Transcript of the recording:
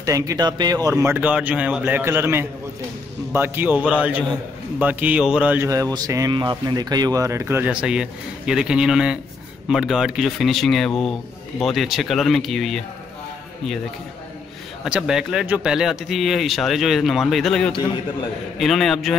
टैंकी टापे और mud guard जो हैं वो ब्लैक कलर में, बाकी ओवरऑल जो है वो सेम आपने देखा ही होगा, रेड कलर जैसा ही है। ये देखें जी, इन्होंने मड गार्ड की जो फिनिशिंग है वो बहुत ही अच्छे कलर में की हुई है। ये देखें। अच्छा, बैकलाइट जो पहले आती थी, ये इशारे जो नुमान भाई इधर लगे होते थे ना, इधर लगे। इन्होंने अब जो है।